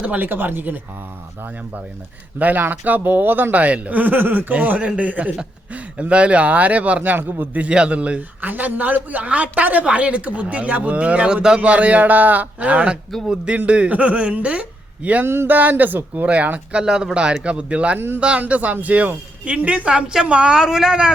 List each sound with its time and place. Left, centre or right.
0.0 s speech: right
0.3 s speech: right
2.4 s speech: right
4.5 s speech: right
7.5 s speech: right
13.2 s a man's voice: centre
13.7 s speech: right
15.2 s speech: right
15.4 s speech: right
16.2 s speech: right
16.8 s a man's voice: centre